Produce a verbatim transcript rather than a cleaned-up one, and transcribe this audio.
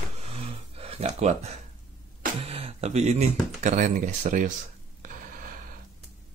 Nggak kuat. Tapi ini keren guys, serius.